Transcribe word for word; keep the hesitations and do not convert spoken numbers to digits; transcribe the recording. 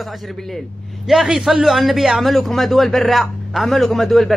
عشر بالليل. يا أخي صلوا على النبي، اعملوا كما دول برا، اعملوا كما دول برا.